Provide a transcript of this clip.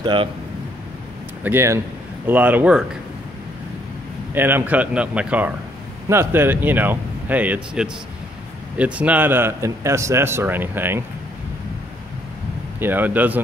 Again, a lot of work. And I'm cutting up my car. Not that, you know, hey, it's not an SS or anything. You know, it